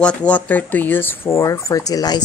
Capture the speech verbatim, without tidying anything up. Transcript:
What water to use for fertilizer.